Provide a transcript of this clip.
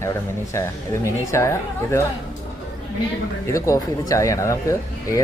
അവിടെ മിനി ചായ, ഇത് മിനി ചായ, ഇത് കോഫി, ഇത് ചായയാണ്. അത് നമുക്ക്.